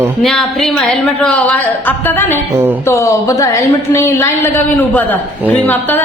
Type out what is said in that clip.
ત્યાં ફ્રીમાં હેલ્મેટ આપતા હતા ને, તો બધા હેલ્મેટની લાઈન લગાવીને ઊભા હતા, ફ્રીમાં આપતા હતા.